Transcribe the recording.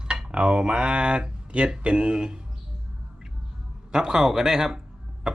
เอามาเฮ็ดเป็น กับข้าวก็ได้ครับ